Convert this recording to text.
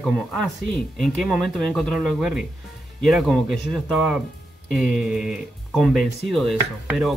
Como, ah, sí, ¿en qué momento me voy a encontrar BlackBerry? Y era como que yo ya estaba convencido de eso. Pero